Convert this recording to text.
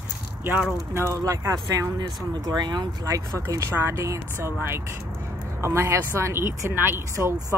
Y'all don't know, like, I found this on the ground, like fucking Trident, so like, I'm gonna have something to eat tonight, so.